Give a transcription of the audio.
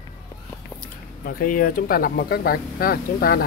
Và khi chúng ta nạp mực các bạn ha, chúng ta nạp.